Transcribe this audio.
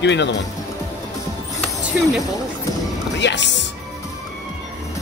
Give me another one. Two nipples. Yes!